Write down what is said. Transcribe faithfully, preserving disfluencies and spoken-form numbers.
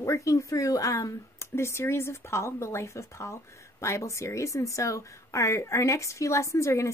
Working through um, the series of Paul, the Life of Paul Bible series. And so our, our next few lessons are gonna